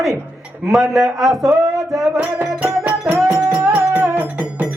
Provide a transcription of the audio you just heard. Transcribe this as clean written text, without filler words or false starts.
मन असोज वरदान द।